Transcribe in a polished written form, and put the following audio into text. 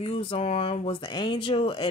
Reviews on was the Angel.